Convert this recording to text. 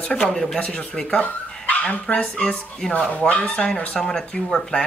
That's why probably the message was wake up. Empress is, you know, a water sign or someone that you were planning.